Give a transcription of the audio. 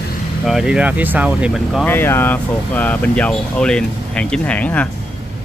Rồi đi ra phía sau thì mình có cái phuộc bình dầu Öhlins hàng chính hãng ha.